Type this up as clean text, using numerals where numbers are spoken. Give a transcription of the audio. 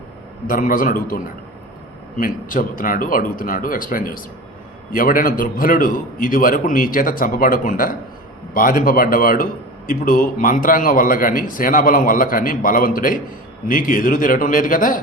ధర్మరాజును అడుగుతున్నాడు, మీన్ చెబుతున్నాడు, అడుగుతున్నాడు, ఎక్స్ప్లెయిన్ చేస్తున్నాడు. ఎవడైనా దుర్బలుడు ఇది వరకు నీ చేత చంపబడకుండా బాధింపబడ్డవాడు ఇప్పుడు మంత్రాంగం వల్ల కానీ సేనాబలం వల్ల కానీ బలవంతుడై నీకు ఎదురు తిరగటం లేదు కదా.